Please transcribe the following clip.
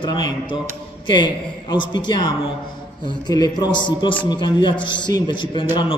Che auspichiamo che i prossimi candidati sindaci prenderanno.